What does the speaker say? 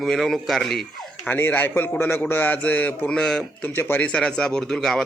मिरवणूक काढली आणि रायफल कुठं ना कुठं आज पूर्ण तुमच्या परिसराचा, बुरदुल गावात.